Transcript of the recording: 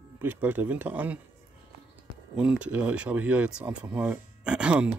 Bricht bald der Winter an und ich habe hier jetzt einfach mal